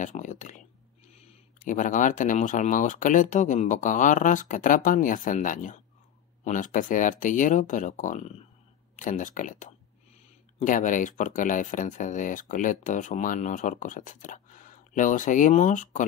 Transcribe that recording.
Es muy útil. Y para acabar tenemos al mago esqueleto, que invoca garras que atrapan y hacen daño. Una especie de artillero, pero siendo esqueleto. Ya veréis por qué la diferencia de esqueletos, humanos, orcos, etc. Luego seguimos con